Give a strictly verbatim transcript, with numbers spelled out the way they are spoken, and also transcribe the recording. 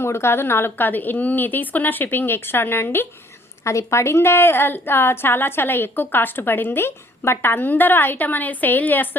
మూడు కాదు, నాలుగు కాదు, ఎన్ని తీసుకున్నా షిప్పింగ్ ఎక్స్ట్రా అండి. అది పడిందే ఆ, చాలా చాలా ఎక్కువ కాస్ట్ పడింది. బట్ అందరూ ఐటమ్ అనేది సేల్ చేస్తున్నారు.